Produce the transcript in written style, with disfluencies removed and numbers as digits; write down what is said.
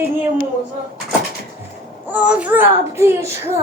Не можу. О, птичка.